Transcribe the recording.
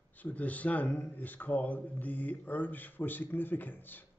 So the sun is called the urge for significance.